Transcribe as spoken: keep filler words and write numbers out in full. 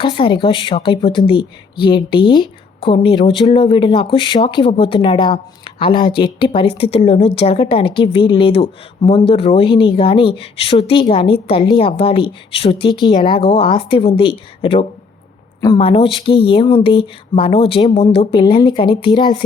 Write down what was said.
ఒక్కసారిగా షాక్ అయిపోతుంది. ఏంటి, కొన్ని రోజుల్లో వీడు నాకు షాక్ ఇవ్వబోతున్నాడా? అలా ఎట్టి పరిస్థితుల్లోనూ జరగటానికి వీల్లేదు. ముందు రోహిణి కానీ శృతి కానీ తల్లి అవ్వాలి. శృతికి ఎలాగో ఆస్తి ఉంది, రో మనోజ్కి ఏముంది? మనోజే ముందు పిల్లల్ని కని తీరాల్సి.